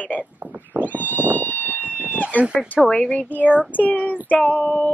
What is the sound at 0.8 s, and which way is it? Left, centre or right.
Cat, left.